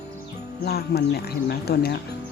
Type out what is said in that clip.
รากมันเนี่ยเห็นไหมตัวเนี้ย